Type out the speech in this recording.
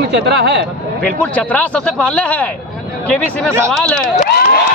चतरा है? बिल्कुल, चतरा सबसे पहले है, केबीसी में सवाल है।